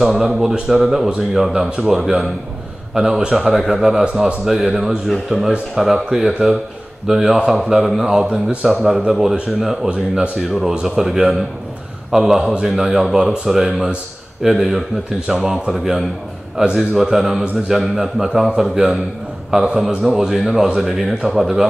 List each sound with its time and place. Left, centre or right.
0.0 s speech: centre
3.3 s speech: centre
5.8 s speech: centre
9.8 s speech: centre
10.4 s speech: centre
21.2 s speech: centre